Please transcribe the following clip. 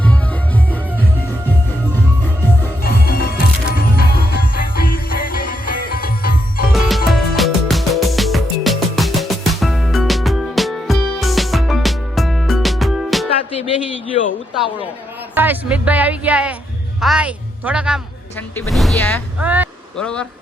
થી બેહી ગયો ઉતાવળો. સ્મિતભાઈ આવી ગયા હે. હાય, થોડાક આમ સંટી બની ગયા હે, બરોબર.